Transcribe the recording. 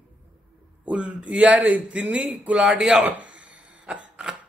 यार इतनी कुलाडिया।